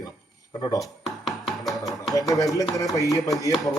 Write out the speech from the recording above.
കണ്ടോ കണ്ടോ കണ്ടോ കണ്ടോ. അപ്പൊ എന്റെ വിരലിങ്ങനെ പയ്യെ പയ്യെ.